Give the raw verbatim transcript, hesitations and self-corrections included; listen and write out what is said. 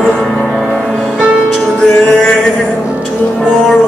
Today, tomorrow.